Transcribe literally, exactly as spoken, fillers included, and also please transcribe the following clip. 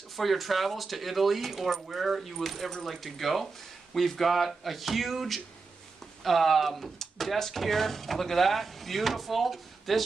For your travels to Italy or where you would ever like to go. We've got a huge um, desk here. Look at that, beautiful. This